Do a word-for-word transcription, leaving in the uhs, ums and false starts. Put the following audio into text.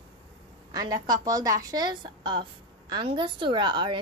And a couple dashes of Angostura orange.